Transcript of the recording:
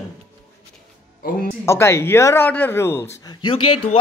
Okay, here are the rules. You get